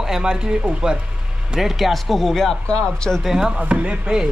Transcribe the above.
MR के ऊपर red कैस्को हो गया आपका। अब चलते हैं हम अगले पे।